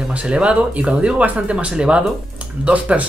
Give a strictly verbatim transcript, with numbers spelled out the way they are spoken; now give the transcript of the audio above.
Más elevado, y cuando digo bastante más elevado, dos personas.